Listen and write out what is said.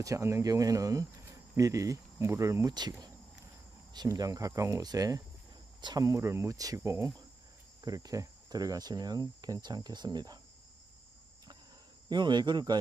그렇지 않는 경우에는 미리 물을 묻히고 심장 가까운 곳에 찬물을 묻히고 그렇게 들어가시면 괜찮겠습니다. 이건 왜 그럴까요?